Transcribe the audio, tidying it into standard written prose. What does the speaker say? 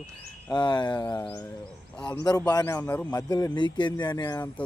అందరూ బాగానే ఉన్నారు, మధ్యలో నీకేంది అనే అంత.